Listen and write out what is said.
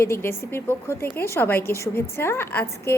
আয়ুর্বেদিক রেসিপির পক্ষ থেকে সবাইকে শুভেচ্ছা। আজকে